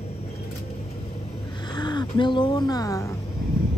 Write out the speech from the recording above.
Melona.